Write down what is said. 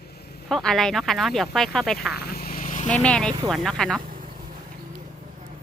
เพราะอะไรเนาะค่ะเนาะเดี๋ยวค่อยเข้าไปถาม แม่ๆในสวนเนาะค่ะเนาะ